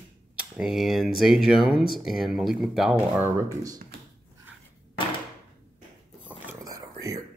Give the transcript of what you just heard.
And Zay Jones and Malik McDowell are our rookies. I'll throw that over here.